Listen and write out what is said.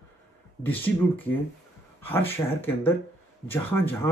Distribute किए हैं हर शहर के अंदर, जहाँ जहाँ।